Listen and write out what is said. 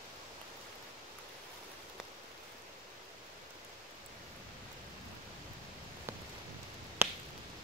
(no speech)